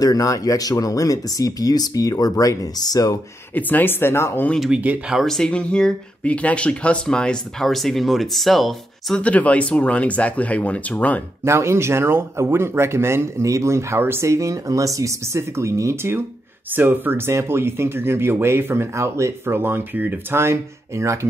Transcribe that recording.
Or not you actually want to limit the CPU speed or brightness. So it's nice that not only do we get power saving here, but you can actually customize the power saving mode itself so that the device will run exactly how you want it to run. Now, in general, I wouldn't recommend enabling power saving unless you specifically need to. So for example, you think you're going to be away from an outlet for a long period of time and you're not going to